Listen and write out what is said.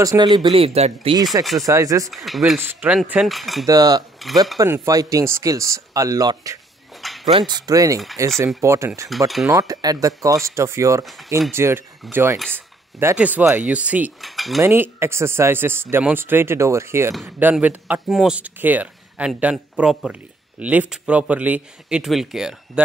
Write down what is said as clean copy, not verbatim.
Personally believe that these exercises will strengthen the weapon fighting skills a lot. Strength training is important, but not at the cost of your injured joints. That is why you see many exercises demonstrated over here done with utmost care and done properly. Lift properly, it will care.